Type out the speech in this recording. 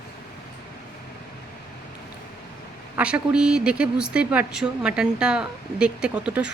আশা করি দেখে বুঝতেই পারছো মাটনটা দেখতে কতটা।